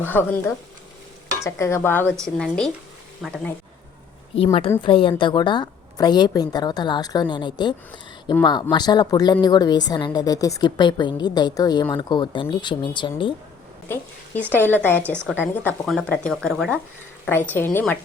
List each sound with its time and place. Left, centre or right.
0.0 s a woman's voice: centre
4.8 s a woman's voice: left
13.8 s a woman's voice: centre
15.1 s a woman's voice: centre
15.4 s a woman's voice: centre